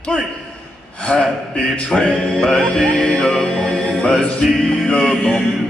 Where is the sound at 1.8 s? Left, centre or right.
Centre.